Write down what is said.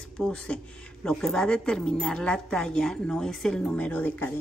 Puse. Lo que va a determinar la talla no es el número de cadenas.